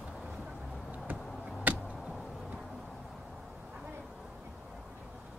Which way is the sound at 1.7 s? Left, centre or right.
Right.